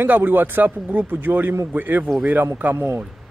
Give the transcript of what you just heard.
Nga buli WhatsApp group gy'olimu gwe Eva obeera mu kamooli.